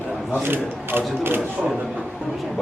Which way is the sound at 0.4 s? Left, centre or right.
Right.